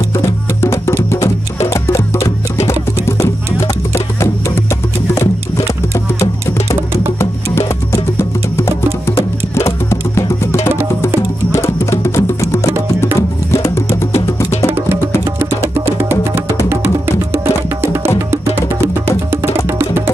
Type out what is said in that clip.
(no speech)